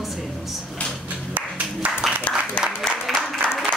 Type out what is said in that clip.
Senos.